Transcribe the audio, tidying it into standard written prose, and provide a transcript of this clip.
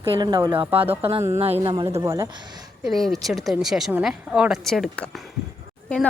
ഉണ്ടാവുമല്ലോ, അപ്പോൾ അതൊക്കെ നന്നായി നമ്മളിതുപോലെ വേവിച്ചെടുത്തതിന് ശേഷം ഇങ്ങനെ ഉടച്ചെടുക്കുക. ഇനി.